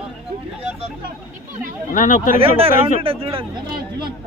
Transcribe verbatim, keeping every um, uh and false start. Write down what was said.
అన్న, ఒక్క నిమిషం, ఒక్క నిమిషం.